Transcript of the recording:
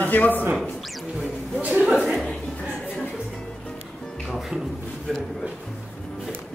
いけます。うん。